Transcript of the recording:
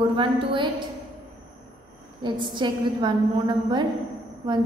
4128. Let's check with one more number.